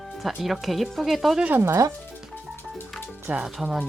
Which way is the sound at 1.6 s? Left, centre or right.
Right.